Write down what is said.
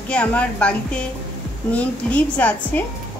আমার বাড়িতে mint leaves আছে।